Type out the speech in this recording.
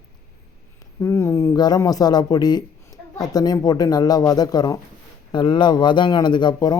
கரம் மசாலா பொடி அத்தனையும் போட்டு நல்லா வதக்கிறோம். நல்லா வதங்கினதுக்கப்புறம்.